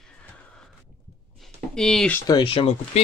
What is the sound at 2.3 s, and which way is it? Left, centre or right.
Speech, left.